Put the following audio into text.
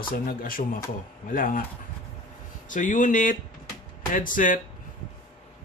So nag-assume ako. Wala nga. So unit, headset.